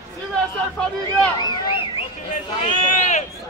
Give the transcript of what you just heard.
Silêncio aí, família!